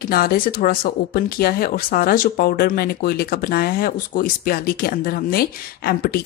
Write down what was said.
किनारे से थोड़ा सा ओपन किया है और सारा जो पाउडर मैंने कोयले का बनाया है उसको इस प्याली के अंदर हमने एम्प्टी।